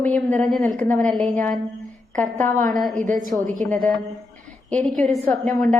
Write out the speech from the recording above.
ഭൂമിയും നിറഞ്ഞു നിൽക്കുന്നവനല്ലേ ഞാൻ? കർത്താവാണ് ഇത് ചോദിക്കുന്നത്. എനിക്കൊരു സ്വപ്നമുണ്ടായി.